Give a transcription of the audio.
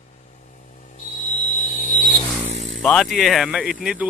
बात यह है, मैं इतनी दूर।